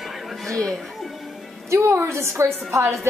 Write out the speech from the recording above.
Yeah. You are a disgrace to Pirate.